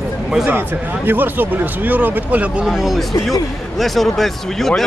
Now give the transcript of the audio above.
Ну, дивіться, Єгор Соболєв свою робить, Ольга Богомолець свою, Леся Оробець свою. Оля.